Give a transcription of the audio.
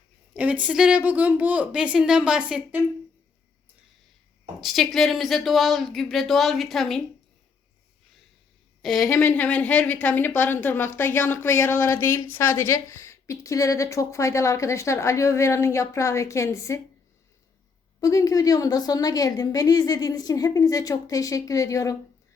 Evet, sizlere bugün bu besinden bahsettim. Çiçeklerimize doğal gübre, doğal vitamin. Hemen hemen her vitamini barındırmakta. Yanık ve yaralara değil, sadece bitkilere de çok faydalı arkadaşlar. Aloe vera'nın yaprağı ve kendisi. Bugünkü videomun da sonuna geldim. Beni izlediğiniz için hepinize çok teşekkür ediyorum.